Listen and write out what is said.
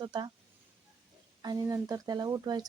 होता आणि नंतर त्याला उठवायचं.